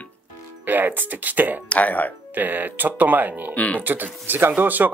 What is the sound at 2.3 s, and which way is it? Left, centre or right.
Speech, right.